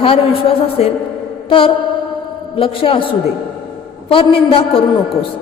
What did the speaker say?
माझ्यावर विश्वास असेल तर लक्ष असू दे. परनिंदा करू नकोस.